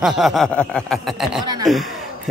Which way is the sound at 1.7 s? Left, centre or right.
Centre.